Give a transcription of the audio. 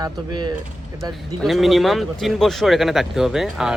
তবে এটা দীর্ঘ মানে মিনিমাম 3 বছর এখানে থাকতে হবে। আর।